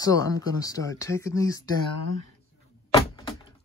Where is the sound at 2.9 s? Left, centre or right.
Centre.